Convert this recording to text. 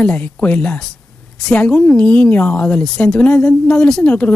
Las escuelas. Si algún niño o adolescente, un adolescente no creo.